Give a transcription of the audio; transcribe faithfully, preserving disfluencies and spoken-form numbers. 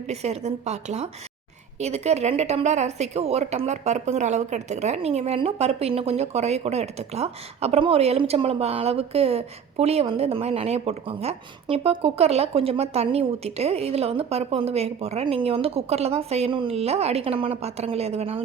எப்படி செய்கிறதுன்னு பார்க்கலாம். இதுக்கு ரெண்டு டம்ளர் அரிசிக்கு ஒரு டம்ளர் பருப்புங்கிற அளவுக்கு எடுத்துக்கிறேன். நீங்கள் வேணுன்னா பருப்பு இன்னும் கொஞ்சம் குறைய கூட எடுத்துக்கலாம். அப்புறமா ஒரு எலுமிச்சம்பழம் அளவுக்கு புளியை வந்து இந்த மாதிரி நனைய போட்டுக்கோங்க. இப்போ குக்கரில் கொஞ்சமாக தண்ணி ஊற்றிட்டு இதில் வந்து பருப்பை வந்து வேக போடுறேன். நீங்கள் வந்து குக்கரில் தான் செய்யணும்னு இல்லை, அடிக்கனமான பாத்திரங்கள் எது வேணாலும்.